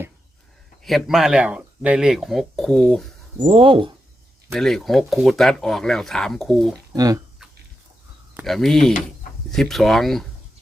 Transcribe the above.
เฮ็ดมาแล้วได้เลขหกคู่ โอ้ ได้เลขหกคู่ตัดออกแล้วสามคู่ เออ ก็มี12